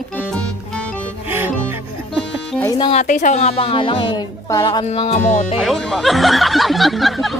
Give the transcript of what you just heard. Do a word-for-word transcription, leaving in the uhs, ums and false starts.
Ayun na nga, te, isa nga pa nga lang eh. Para ka na nga mote. Ayaw, di ba?